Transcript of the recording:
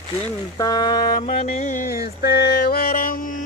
चिंतामणिस्ते वरं.